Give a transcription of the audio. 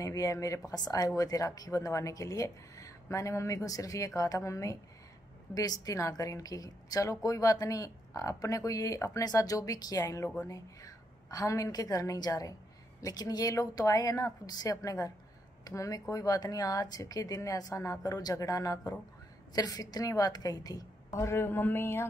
भी है, मेरे पास आए हुए थे राखी बंधवाने के लिए। मैंने मम्मी को सिर्फ ये कहा था, मम्मी बेइज्जती ना कर इनकी, चलो कोई बात नहीं, अपने को ये अपने साथ जो भी किया इन लोगों ने, हम इनके घर नहीं जा रहे, लेकिन ये लोग तो आए हैं ना खुद से अपने घर, तो मम्मी कोई बात नहीं, आज के दिन ऐसा ना करो, झगड़ा ना करो, सिर्फ इतनी बात कही थी। और मम्मी ना।